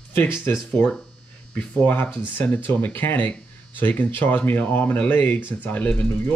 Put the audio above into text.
Fix this fork before I have to send it to a mechanic so he can charge me an arm and a leg since I live in New York.